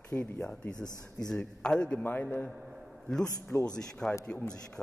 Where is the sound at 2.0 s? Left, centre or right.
Left.